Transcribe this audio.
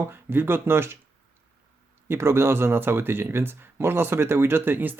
Wilgotność i prognozę na cały tydzień, więc można sobie te widgety.